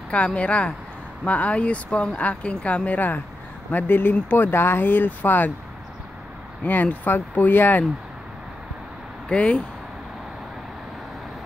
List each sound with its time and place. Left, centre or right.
0.1 s speech: centre
6.6 s speech: left
9.3 s speech: centre